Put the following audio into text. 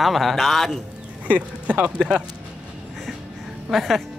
Mà hả? Đền. Sao được?